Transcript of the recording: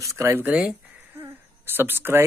Subscribe करें, subscribe.